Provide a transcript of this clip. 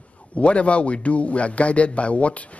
Whatever we do, we are guided by what